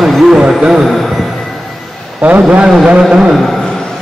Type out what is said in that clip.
You are done. All drivers are done.